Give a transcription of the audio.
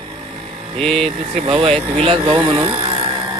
हे दुसरे भाऊ आहेत, विलास भाऊ म्हणून.